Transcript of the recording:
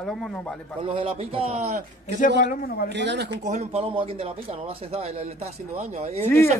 Palomo no vale para Con los de la pica. Ese palomo no vale. ¿Qué ganas con cogerle un palomo a alguien de la pica? No le haces daño, le estás haciendo daño. Sí.